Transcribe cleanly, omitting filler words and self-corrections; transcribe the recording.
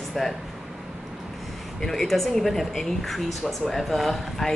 That, you know, it doesn't even have any crease whatsoever. I